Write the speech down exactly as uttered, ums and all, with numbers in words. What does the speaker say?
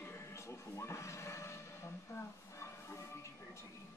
All for one. Rated P G thirteen.